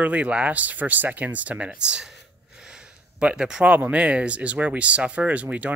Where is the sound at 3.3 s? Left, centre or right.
Centre.